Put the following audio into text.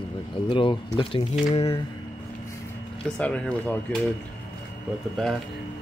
A little lifting here. This side right here was all good, but the back.